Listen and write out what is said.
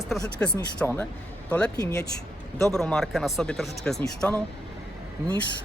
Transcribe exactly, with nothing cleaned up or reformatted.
Troszeczkę zniszczony, to lepiej mieć dobrą markę na sobie troszeczkę zniszczoną, niż